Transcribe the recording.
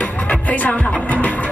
非常好。